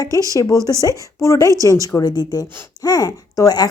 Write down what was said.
সে বলতেছে পুরোটাই চেঞ্জ করে দিতে। হ্যাঁ, তো।